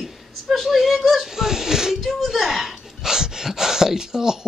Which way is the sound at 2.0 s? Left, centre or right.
Centre.